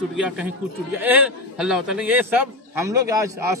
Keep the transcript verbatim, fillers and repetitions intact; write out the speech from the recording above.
टूट गया, कहीं कुछ टूट गया, ये हल्ला होता नहीं। ये सब हम लोग आज आज।